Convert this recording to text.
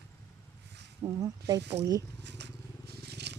ใส่ปุ๋ย